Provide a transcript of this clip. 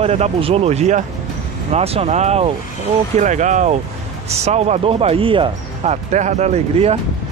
Da busologia nacional. Oh, que legal! Salvador, Bahia, a terra da alegria.